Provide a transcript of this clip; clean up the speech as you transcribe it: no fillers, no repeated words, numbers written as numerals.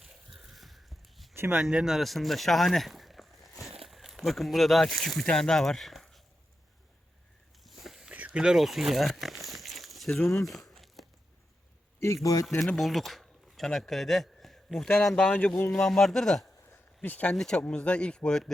Çimenlerin arasında şahane. Bakın burada daha küçük bir tane daha var. Şükürler olsun ya. Sezonun ilk boyutlarını bulduk Çanakkale'de. Muhtemelen daha önce bulunan vardır da biz kendi çapımızda ilk boyutları.